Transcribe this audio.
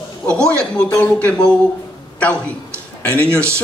ʻOku ui ʻa kimoutolu ke mou tauhi. And in your